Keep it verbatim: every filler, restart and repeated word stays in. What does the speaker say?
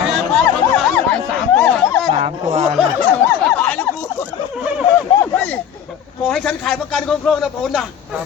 ไปสามตัว สามตัวเลย ตายแล้วกู เฮ้ย ขอให้ฉันขายประกันคล่องๆนะผมนะ